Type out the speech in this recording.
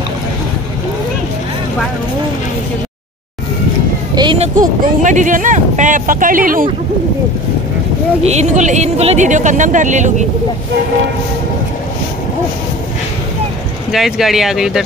इनको उमा दीदी ना पकड़ ले लूँ, इनको दीदी कंधम धर ले लूँगी। गाइस गाड़ी आ गई उधर।